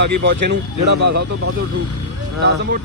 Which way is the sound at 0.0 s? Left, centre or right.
Right.